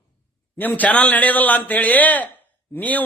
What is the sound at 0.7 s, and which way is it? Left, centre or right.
Speech, centre.